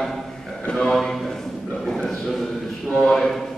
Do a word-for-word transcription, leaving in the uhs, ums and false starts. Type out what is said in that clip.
La canonica, l'abitazione delle suore.